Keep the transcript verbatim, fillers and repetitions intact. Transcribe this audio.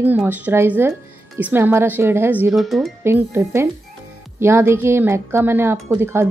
Moisturiser, इसमें हमारा shade है zero two pink ट्रिपिन। यहाँ देखिए, ये मैक का मैंने आपको दिखा।